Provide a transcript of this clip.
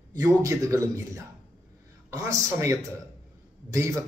യോഗ്യതകളും ഇല്ല. ആ സമയത്ത് ദൈവ.